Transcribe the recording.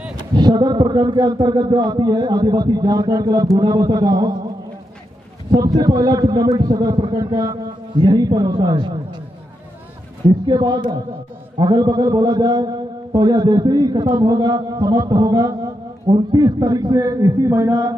सदर प्रखंड के अंतर्गत जो आती है आदिवासी झारखंड क्लब गोनाबसा गांव, सबसे पहला टूर्नामेंट सदर प्रखंड का यहीं पर होता है। इसके बाद अगल बगल बोला जाए तो यह जैसे ही खत्म होगा, समाप्त होगा, 29 तारीख से इसी महीना।